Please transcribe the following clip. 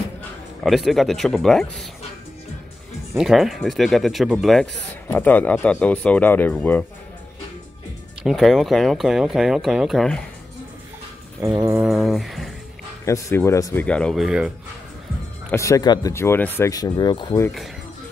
Oh, they still got the triple blacks? Okay, they still got the triple blacks. I thought those sold out everywhere. Okay. Let's see what else we got over here. Let's check out the Jordan section real quick.